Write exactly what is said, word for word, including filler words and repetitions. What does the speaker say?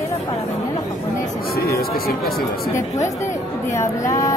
Era para vender a los japoneses. Sí, es que siempre ha sido así. Después de, de hablar.